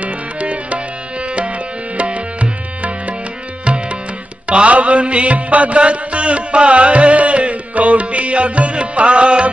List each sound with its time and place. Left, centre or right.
0.0 s music: right
3.6 s tabla: right
4.5 s music: right